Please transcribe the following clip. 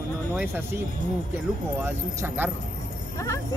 No es así, qué lujo, es un changarro. Ajá, sí.